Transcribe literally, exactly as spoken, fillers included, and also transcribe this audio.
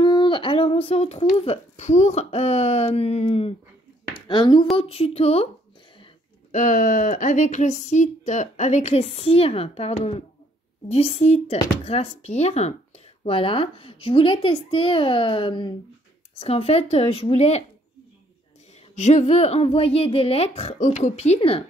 Alors on se retrouve pour euh, un nouveau tuto euh, avec le site, avec les cires, pardon, du site Grasspire. Voilà, je voulais tester euh, parce qu'en fait je voulais, je veux envoyer des lettres aux copines.